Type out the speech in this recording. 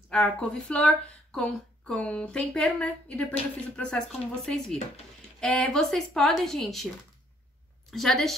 A couve-flor com tempero, né? E depois eu fiz o processo como vocês viram. Vocês podem, gente, já deixar.